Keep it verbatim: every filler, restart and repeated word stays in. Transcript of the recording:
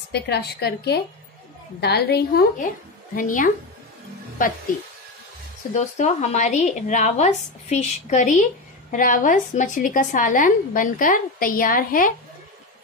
इस पे क्रश करके डाल रही हूँ ये धनिया पत्ती। तो दोस्तों, हमारी रावस फिश करी, रावस मछली का सालन बनकर तैयार है।